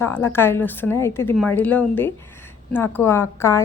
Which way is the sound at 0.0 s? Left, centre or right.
Centre.